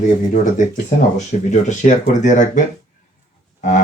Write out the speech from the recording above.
থেকে ভিডিওটা দেখতেছেন অবশ্যই ভিডিওটা শেয়ার করে দিয়ে রাখবেন।